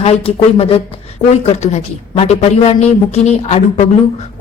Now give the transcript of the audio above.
સહાય કે કોઈ મદદ કોઈ કરતું નથી, માટે પરિવારને મૂકીને આડું પગલું.